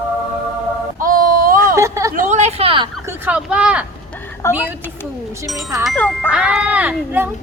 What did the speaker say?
โอ้ รู้เลยค่ะ คือคำว่า beautiful ใช่ไหมคะ ถูกต้อง แล้ว